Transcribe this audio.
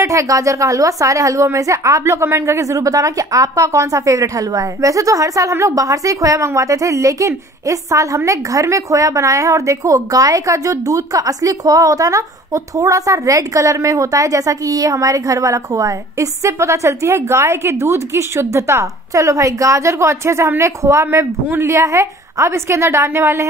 है गाजर का हलवा सारे हलवों में से। आप लोग कमेंट करके जरूर बताना कि आपका कौन सा फेवरेट हलवा है। वैसे तो हर साल हम लोग बाहर से ही खोया मंगवाते थे, लेकिन इस साल हमने घर में खोया बनाया है। और देखो गाय का जो दूध का असली खोया होता है ना, वो थोड़ा सा रेड कलर में होता है, जैसा कि ये हमारे घर वाला खोआ है। इससे पता चलती है गाय के दूध की शुद्धता। चलो भाई, गाजर को अच्छे से हमने खोआ में भून लिया है। अब इसके अंदर डालने वाले हैं।